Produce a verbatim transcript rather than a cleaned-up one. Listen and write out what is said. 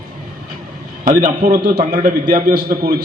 അതിനപ്പുറത്ത് തങ്ങളുടെ വിദ്യാഭ്യാസത്തെക്കുറിച്ച്.